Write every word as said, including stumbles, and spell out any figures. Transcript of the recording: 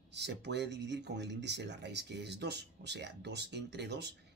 Se puede dividir con el índice de la raíz, que es dos, o sea, dos entre dos.